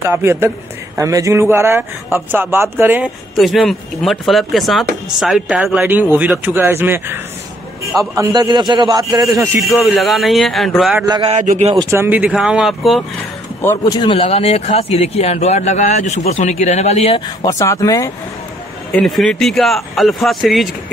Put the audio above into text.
काफ़ी हद तक अमेजिंग लुक आ रहा है। अब बात करें तो इसमें मट फ्लैप के साथ side tyre gliding वो भी लग चुका है इसमें। अब अंदर की तरफ से अगर बात करें तो इसमें सीट कवर भी लगा नहीं है, एंड्रॉयड लगा है जो कि मैं उस टाइम भी दिखाया हूँ आपको, और कुछ इसमें लगा नहीं है खास। ये देखिए एंड्रॉयड लगा है जो सुपर सोनिक की रहने वाली है, और साथ में इन्फिनिटी का अल्फा सीरीज।